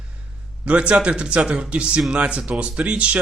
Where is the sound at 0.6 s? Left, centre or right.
Right.